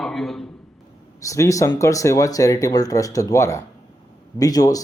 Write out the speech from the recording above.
આવ્યું હતું. શ્રી શંકર સેવા ચેરિટેબલ ટ્રસ્ટ દ્વારા બીજો.